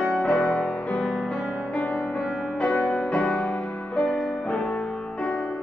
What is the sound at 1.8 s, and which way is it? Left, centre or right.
Music, left.